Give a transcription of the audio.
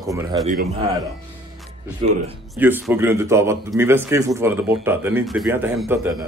Kommer det här i de här. Förstår du? Just på grund av att min väska är fortfarande borta. Den är inte, vi har inte hämtat den.